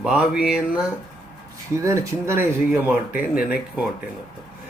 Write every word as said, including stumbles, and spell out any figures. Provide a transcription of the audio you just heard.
பாவியேன்னா சிதன சிந்தனை செய்ய மாட்டேன், நினைக்க மாட்டேன் அர்த்தம்.